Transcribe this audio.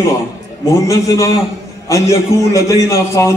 مهمتنا أن يكون لدينا قانون.